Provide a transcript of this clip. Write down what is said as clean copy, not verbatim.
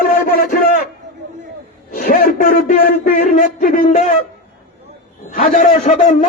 বলেছিল, শেরপুর বিএনপির নেতৃবৃন্দ হাজারো শত।